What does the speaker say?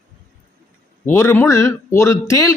ஒரு முள் ஒரு தேள்.